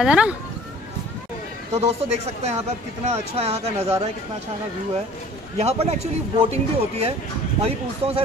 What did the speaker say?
ना। तो दोस्तों देख सकते हैं यहाँ पर कितना अच्छा यहाँ का नज़ारा है, कितना अच्छा यहाँ का व्यू है। यहाँ पर ना एक्चुअली बोटिंग भी होती है। अभी पूछता हूँ।